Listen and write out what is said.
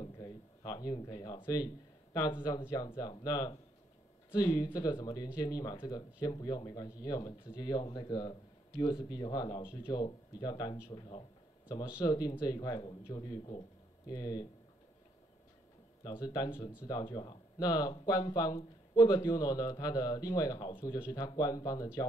可以，好，英文可以哈，所以大致上是像这样。那至于这个什么连线密码，这个先不用没关系，因为我们直接用那个 USB 的话，老师就比较单纯哈。怎么设定这一块我们就略过，因为老师单纯知道就好。那官方 Webduino 呢，它的另外一个好处就是它官方的教。